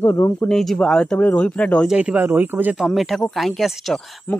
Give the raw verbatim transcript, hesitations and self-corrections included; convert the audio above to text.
ରୁମ୍କୁ ନେଇଯିବ। ଆଉ ଏତେବେଳେ ରୋହି ପୁରା ଡରି ଯାଇଥିବ। ଆଉ ରୋହି କହିବ ଯେ ତମେ ଏଠାକୁ କାହିଁକି ଆସିଛ? ମୁଁ।